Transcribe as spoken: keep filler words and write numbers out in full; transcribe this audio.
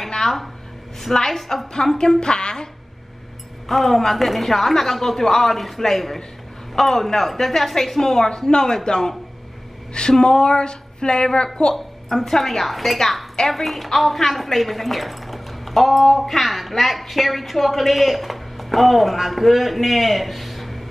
Now, slice of pumpkin pie. Oh my goodness, y'all. I'm not gonna go through all these flavors. Oh no. Does that say s'mores? No, it don't. S'mores flavor. I'm telling y'all, they got every, all kind of flavors in here. All kind. Black cherry chocolate. Oh my goodness.